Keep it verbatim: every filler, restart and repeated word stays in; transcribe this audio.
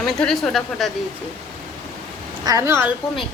আমি থোড়ি সোডা ফোডা দিয়েছি, আর আমি অল্প মেখে।